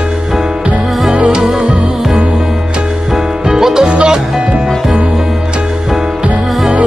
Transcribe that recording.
Photoshop.